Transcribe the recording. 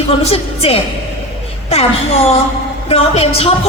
ความรู้สึกเจ็บ แต่พอร้องเพลงชอบ